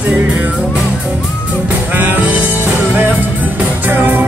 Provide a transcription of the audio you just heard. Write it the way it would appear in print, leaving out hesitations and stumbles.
Still, left to.